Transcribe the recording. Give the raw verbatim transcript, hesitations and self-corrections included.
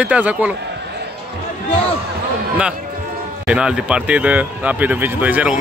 Uitează acolo. Na. Final de partidă, Rapid învinge doi zero.